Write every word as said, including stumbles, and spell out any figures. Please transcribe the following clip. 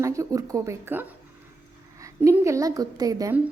ಹುರ್ಕೋಬೇಕು. ನಿಮಗೆಲ್ಲ ಗೊತ್ತೇ ಇದೆ.